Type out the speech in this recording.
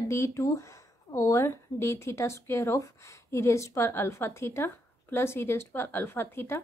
D2 over d theta square of e raised power alpha theta plus e raised power alpha theta.